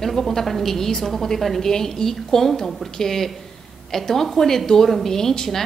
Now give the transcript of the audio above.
Eu não vou contar pra ninguém isso, eu não vou contar pra ninguém. E contam, porque é tão acolhedor o ambiente, né?